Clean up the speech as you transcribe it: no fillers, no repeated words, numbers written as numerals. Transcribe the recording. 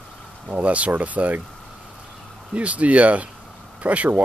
all that sort of thing. Use the pressure